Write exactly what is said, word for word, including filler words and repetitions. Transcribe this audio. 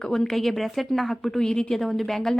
ಒಂದು ಕೈಗೆ ಬ್ರೇಸ್ಲೆಟ್ನ ಹಾಕ್ಬಿಟ್ಟು ಈ ರೀತಿಯಾದ ಒಂದು ಬ್ಯಾಂಗಲ್ನ.